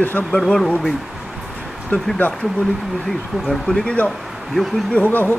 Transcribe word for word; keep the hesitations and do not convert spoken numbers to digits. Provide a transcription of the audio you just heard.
सब गड़बड़ हो गई। तो फिर डॉक्टर बोले कि वैसे इसको घर को लेके जाओ, जो कुछ भी होगा हो।